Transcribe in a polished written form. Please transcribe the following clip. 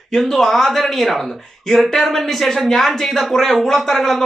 എന്തോ ആദരണീയനാണെന്ന്. ഈ റിട്ടയർമെന്റിന് ശേഷം ഞാൻ ചെയ്ത കുറെ ഊളത്തരങ്ങൾ.